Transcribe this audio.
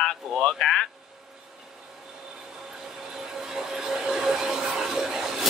Của cá.